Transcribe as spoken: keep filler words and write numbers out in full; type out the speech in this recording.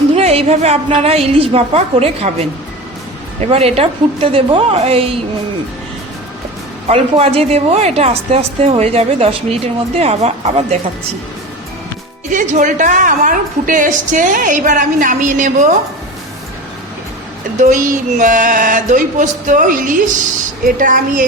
বন্ধুরা, এইভাবে আপনারা ইলিশ ভাপা করে খাবেন। এবার এটা ফুটতে দেব, এই অল্প আজে দেব, এটা আস্তে আস্তে হয়ে যাবে দশ মিনিটের মধ্যে। আবার আবার দেখাচ্ছি। এই যে ঝোলটা আমার ফুটে এসছে, এইবার আমি নামিয়ে নেব। দই দই পোস্ত ইলিশ, এটা আমি।